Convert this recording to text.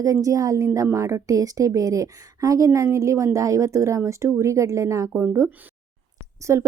ಗಂಜಿ ಹಾಲಿನಿಂದ ಮಾಡೋ ಟೇಸ್ಟೇ ಬೇರೆ. ಹಾಗೆ ನಾನಿಲ್ಲಿ ಒಂದು 50 ಗ್ರಾಮಷ್ಟು ಹುರಿಗಡಲೆನ ಹಾಕ್ಕೊಂಡು ಸ್ವಲ್ಪ.